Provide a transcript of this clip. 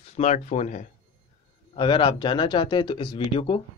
Smartphone है। अगर आप जानना चाहते हैं तो इस वीडियो को।